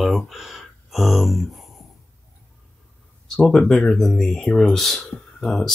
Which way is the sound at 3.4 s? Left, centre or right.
Centre.